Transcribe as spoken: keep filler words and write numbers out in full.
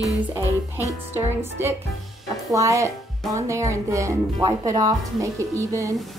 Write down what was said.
Use a paint stirring stick, apply it on there and then wipe it off to make it even.